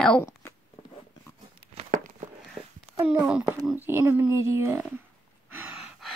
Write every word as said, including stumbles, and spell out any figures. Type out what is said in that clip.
Help. I know I'm clumsy and I'm an idiot.